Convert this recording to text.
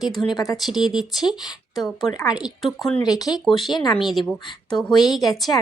ধনে পাতা ছিটিয়ে দিচ্ছি। তো আর একটুক্ষণ রেখেই কষিয়ে নামিয়ে দেবো। তো হয়েই গেছে। আর।